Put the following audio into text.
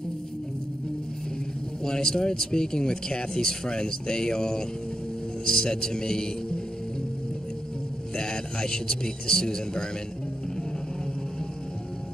When I started speaking with Kathy's friends, they all said to me that I should speak to Susan Berman.